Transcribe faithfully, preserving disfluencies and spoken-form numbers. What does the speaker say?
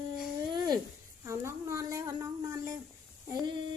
อ เอาน้องนอนแล้วเอาน้องนอนแล้วเออ